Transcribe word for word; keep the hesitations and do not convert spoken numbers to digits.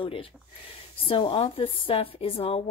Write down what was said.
Loaded. So all this stuff is all